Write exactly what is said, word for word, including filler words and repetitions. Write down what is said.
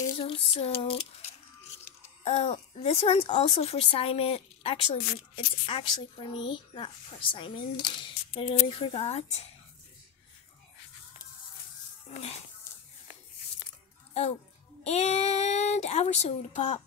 There's also, oh, this one's also for Simon. Actually, it's actually for me, not for Simon. Literally forgot. Oh, and our soda pop.